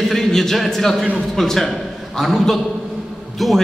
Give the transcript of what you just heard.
Tjetri një gjë e cila ty nuk të pëlqen, a nuk do të duhej?